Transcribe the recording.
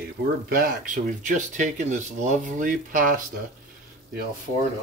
We're back. So we've just taken this lovely pasta, the Alforno.